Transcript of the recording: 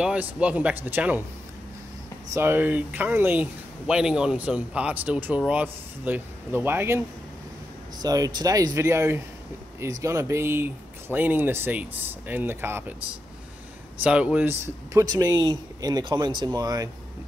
Guys, welcome back to the channel. So currently waiting on some parts still to arrive for the wagon. So today's video is going to be cleaning the seats and the carpets. So it was put to me in the comments in my